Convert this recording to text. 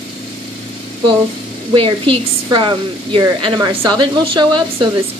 Both where peaks from your NMR solvent will show up, so this